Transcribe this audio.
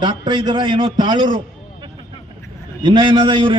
Doctor ಇದ್ರ ಏನೋ ತಾಳೂರು, ಇನ್ನ ಏನದ ಇವ್ರು.